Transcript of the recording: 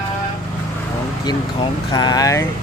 ของกินของขาย